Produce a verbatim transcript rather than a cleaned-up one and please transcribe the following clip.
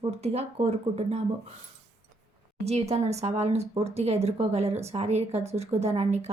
పూర్తిగా కోరుకుంటున్నాము. జీవితంలోని సవాళ్ళను పూర్తిగా ఎదుర్కోగలరు. శారీరక చురుకుదనాన్ని.